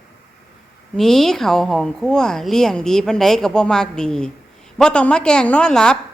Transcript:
หนีเข้าห้องครัว เลี้ยงดีปานใดก็บ่มักดี บ่ต้องมาแกล้งนอนหลับ